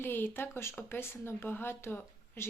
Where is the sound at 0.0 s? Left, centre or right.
Left.